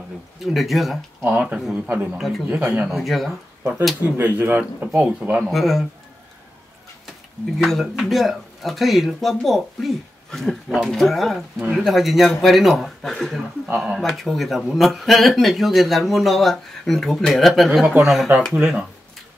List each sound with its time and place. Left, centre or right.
0.4 s speech: centre
1.2 s speech: right
2.0 s speech: centre
2.4 s speech: right
2.9 s speech: centre
4.2 s speech: right
5.4 s speech: centre
7.1 s speech: centre